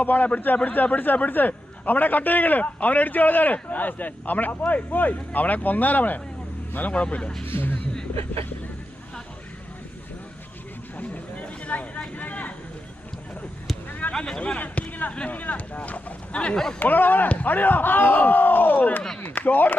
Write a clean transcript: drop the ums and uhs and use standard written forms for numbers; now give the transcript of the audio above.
പോണേ, പിടിച്ചേ പിടിച്ചേ പിടിച്ചേ പിടിച്ചേ. അവനെ കട്ട് ചെയ്യല്, അവനെ അടിച്ചു കളഞ്ഞാല്, അവനെ കൊന്നാലവനെ, എന്നാലും കുഴപ്പമില്ല. കൊള്ളടാ അവനെ, അടിയടാ. ഷോട്ട്.